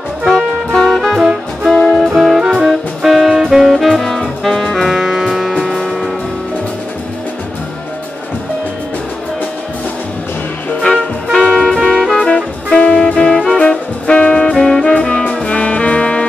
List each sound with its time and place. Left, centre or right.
0.4 s music: centre
1.2 s music: centre
1.7 s music: centre
2.0 s music: centre
5.6 s music: centre
11.3 s music: centre